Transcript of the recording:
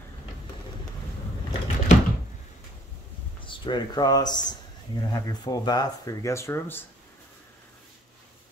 Straight across, you're gonna have your full bath for your guest rooms.